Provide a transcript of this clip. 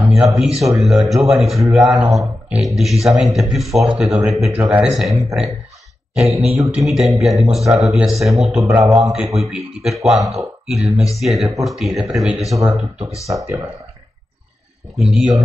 A mio avviso il giovane friulano è decisamente più forte, dovrebbe giocare sempre e negli ultimi tempi ha dimostrato di essere molto bravo anche coi piedi, per quanto il mestiere del portiere prevede soprattutto che sappia parare. Quindi io